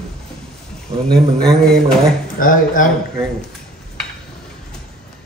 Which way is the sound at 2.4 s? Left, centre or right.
Left.